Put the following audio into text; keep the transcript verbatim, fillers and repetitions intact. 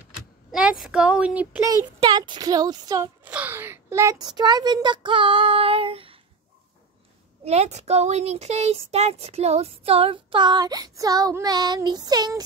Let's go any place that's close or far. Let's drive in the car. Let's go any place that's close or far. So many things.